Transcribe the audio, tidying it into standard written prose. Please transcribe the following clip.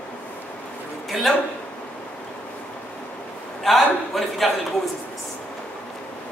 بتكلم الآن وأنا في داخل ال Bowman's space.